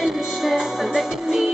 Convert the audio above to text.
Schläfer lecken.